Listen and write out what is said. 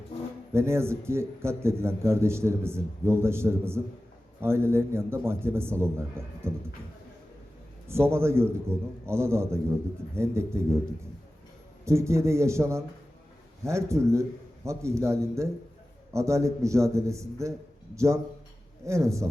Ve ne yazık ki katledilen kardeşlerimizin, yoldaşlarımızın ailelerinin yanında mahkeme salonlarında tanıdık. Soma'da gördük onu, Aladağ'da gördük, Hendek'te gördük. Türkiye'de yaşanan her türlü hak ihlalinde, adalet mücadelesinde Can en ön safta.